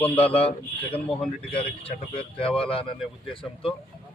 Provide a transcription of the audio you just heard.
పొందాలా, జగన్మోహన్ రెడ్డి గారికి చెడ్డ పేరు తేవాలా అనే ఉద్దేశంతో.